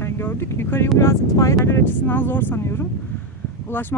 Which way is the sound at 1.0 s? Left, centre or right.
Left.